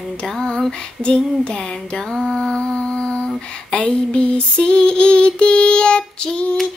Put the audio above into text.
Dong, ding dang dong. A B C E D F G.